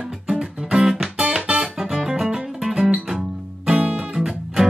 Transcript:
(no speech)